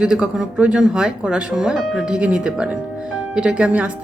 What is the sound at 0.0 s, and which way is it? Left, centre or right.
Speech, centre.